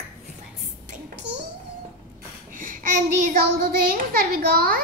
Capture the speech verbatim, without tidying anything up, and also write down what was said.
Sticky. And these are the things that we got.